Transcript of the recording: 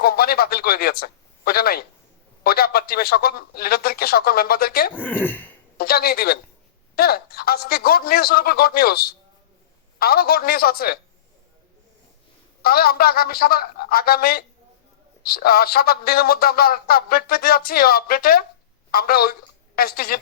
Company বাতিল করে দিয়েছে, ওইটা নাই। ওইটা আপনার টিমের সকল লিডারদেরকে, সকল মেম্বারদেরকে জানিয়ে দিবেন। হ্যাঁ, আজকে গুড নিউজ এর উপর গুড নিউজ, আরো গুড নিউজ আছে। তাহলে আমরা আগামী 7-8 দিনের মধ্যে আমরা একটা আপডেট পেতে যাচ্ছি। এই আপডেটে আমরা ওই এসটিজি।